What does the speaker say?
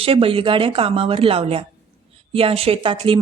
बैलगाड्या कामावर लावल्या. या शेतातली.